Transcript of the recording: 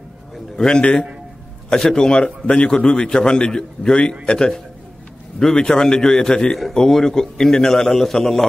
22. Aissatou Oumar dañi ko duuɓi 53. Duuɓi 53 o wuuri ko innde Nelaaɗo Allah sallallahu.